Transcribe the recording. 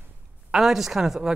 And I just kind of thought, like,